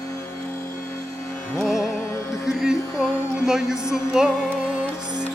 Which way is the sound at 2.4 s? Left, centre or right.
Centre.